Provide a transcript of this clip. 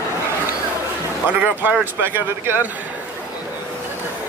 Underground Pirates back at it again.